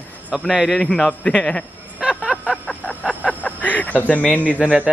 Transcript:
अपना area ring नापते हैं। सबसे मेन रीज़न रहता है।